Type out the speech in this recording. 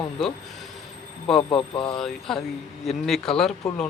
ఉందో. అబ్బబ్బబ్బా! అది ఎన్ని కలర్ఫుల్.